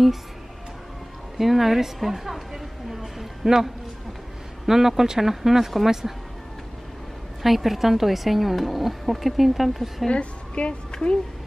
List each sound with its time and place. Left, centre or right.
1.4 s a woman's voice: centre
7.4 s a woman's voice: centre
10.0 s a woman's voice: left